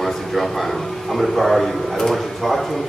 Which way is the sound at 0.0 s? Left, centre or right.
Centre.